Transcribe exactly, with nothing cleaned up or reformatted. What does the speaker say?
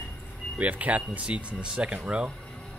We have captain seats in the second row.